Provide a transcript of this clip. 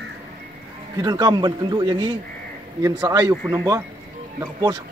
Phi donkam ban kynduh ïa ngi, ngin sa ai u phone number na ka por.